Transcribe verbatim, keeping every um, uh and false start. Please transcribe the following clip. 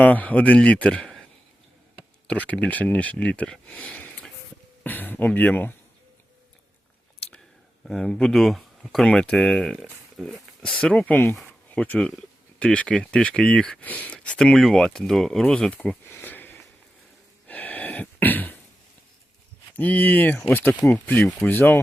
Один літр, трошки більше, ніж літр об'єму. Е, Буду кормити сиропом, хочу трішки, трішки їх стимулювати до розвитку. І ось таку плівку взяв.